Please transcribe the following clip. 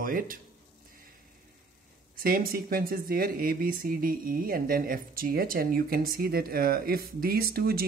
It. Same sequence is there, A, B, C, D, E, and then F, G, H, and you can see that if these two